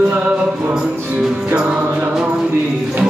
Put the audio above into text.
Loved ones who've gone on before.